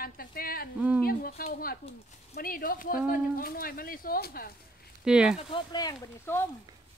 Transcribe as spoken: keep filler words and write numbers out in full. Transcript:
ตั้งแต่อัน อืม เพียงหัวเข้าหอดคุณวันนี้ดกโพดต้นของน้อยมันเลยส้มค่ะ เตี้ย กระทบแรงบัดนี้ส้ม